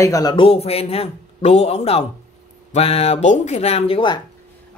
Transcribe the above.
Đây gọi là đô phen ha, đô ống đồng và 4 cái ram cho các bạn.